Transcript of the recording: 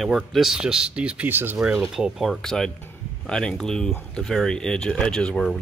It worked. These pieces were able to pull apart because I didn't glue the very edges where